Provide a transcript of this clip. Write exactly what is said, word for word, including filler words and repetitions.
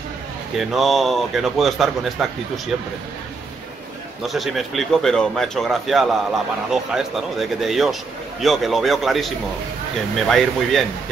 Que no, que no puedo estar con esta actitud siempre. No sé si me explico, pero me ha hecho gracia la, la paradoja esta, ¿no? De que de ellos, yo que lo veo clarísimo, que me va a ir muy bien, que